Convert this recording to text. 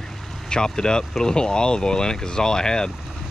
Chopped it up, put a little olive oil in it because it's all I had.